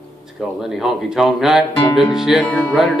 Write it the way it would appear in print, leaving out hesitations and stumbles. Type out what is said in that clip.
It's called Any Honky Tonk Night. I'm W.C. Edgar. Write her.